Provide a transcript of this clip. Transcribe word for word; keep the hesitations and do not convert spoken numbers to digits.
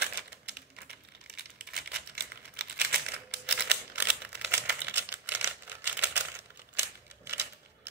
(no speech)